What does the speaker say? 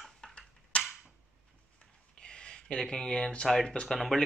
ये देखेंगे साइड पर उसका नंबर।